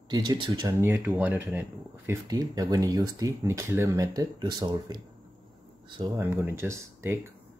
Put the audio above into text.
Digits which are near to 150, we are going to use the Nikhilam method to solve it. So I'm going to just take